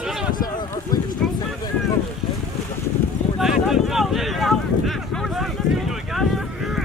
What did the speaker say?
Our flankers do the same thing.